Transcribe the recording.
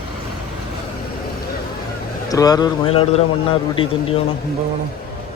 Thiruvarur, Mayiladuthurai, Mannargudi, Tindivanam, Kumbakonam.